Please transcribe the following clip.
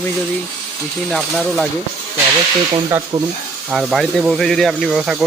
যদি মেশিন আপনারও লাগে তো অবশ্যই কন্ট্যাক্ট করুন। আর বাড়িতে বসে যদি আপনি ব্যবসা।